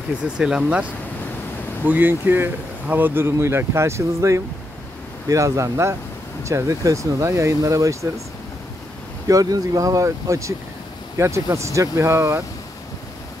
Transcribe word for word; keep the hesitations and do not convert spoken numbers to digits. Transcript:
Herkese selamlar. Bugünkü hava durumuyla karşınızdayım. Birazdan da içeride kasinodan yayınlara başlarız. Gördüğünüz gibi hava açık. Gerçekten sıcak bir hava var.